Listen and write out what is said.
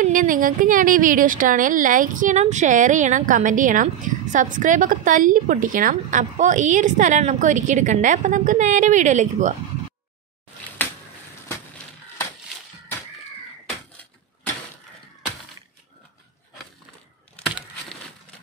മുന്നേ നിങ്ങൾക്ക് ഞങ്ങളുടെ ഈ വീഡിയോ ഇഷ്ടമാണെങ്കിൽ ലൈക്ക് ചെയ്യണം, ഷെയർ ചെയ്യണം, കമൻറ്റ് ചെയ്യണം, സബ്സ്ക്രൈബൊക്കെ തല്ലി പൊട്ടിക്കണം. അപ്പോൾ ഈ ഒരു സ്ഥലമാണ് നമുക്ക് ഒരുക്കിയെടുക്കേണ്ടത്. അപ്പോൾ നമുക്ക് നേരെ വീഡിയോയിലേക്ക് പോവാം.